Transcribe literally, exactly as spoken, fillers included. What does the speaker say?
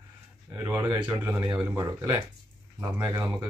ഒരുപാട് കഴിച്ചുകൊണ്ടിരുന്നതാണ് ഈ അവലും പഴമൊക്കെ അല്ലേ? അമ്മയൊക്കെ നമുക്ക്.